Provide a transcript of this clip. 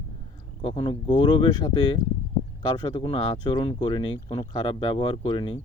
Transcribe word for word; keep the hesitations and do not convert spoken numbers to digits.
কখনো গৌরবের সাথে কারোর সাথে কোনো আচরণ করিনি, কোনো খারাপ ব্যবহার করিনি।